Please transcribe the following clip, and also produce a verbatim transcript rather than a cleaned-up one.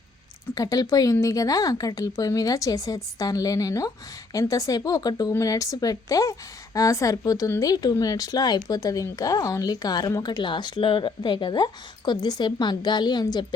కట్టెల పొయ్యి ఉంది కదా, కట్టెల పొయ్యి మీద చేసేస్తానులే నేను. ఎంతసేపు ఒక టూ మినిట్స్ పెడితే సరిపోతుంది. టూ మినిట్స్లో అయిపోతుంది. ఇంకా ఓన్లీ కారం ఒకటి లాస్ట్లోదే కదా, కొద్దిసేపు మగ్గాలి అని చెప్పి.